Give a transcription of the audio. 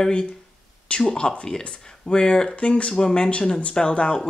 Too obvious, where things were mentioned and spelled out.